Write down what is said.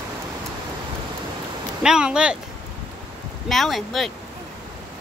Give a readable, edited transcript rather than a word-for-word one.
Melon, look. Melon, look.